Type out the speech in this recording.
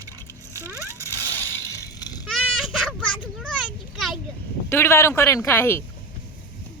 ધૂળવાળું કરીને ખાહી.